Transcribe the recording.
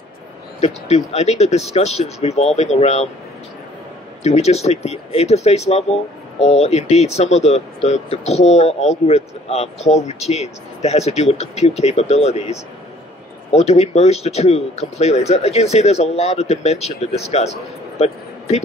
I think the discussions revolving around, do we just take the interface level, or indeed some of the core algorithm, core routines that has to do with compute capabilities, or do we merge the two completely? So you can see there's a lot of dimension to discuss, but people